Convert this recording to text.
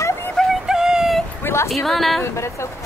Happy birthday! We lost Ivana. Your balloon, but it's okay.